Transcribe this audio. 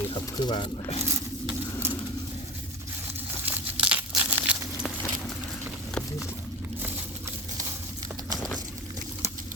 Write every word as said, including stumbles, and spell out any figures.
ครับคือว่า